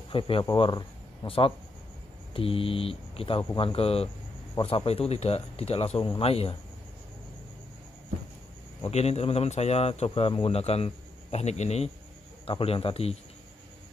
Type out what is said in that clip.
VBH power ngesot di kita hubungkan ke power supply itu tidak langsung naik ya. Oke, ini teman-teman, saya coba menggunakan teknik ini, kabel yang tadi.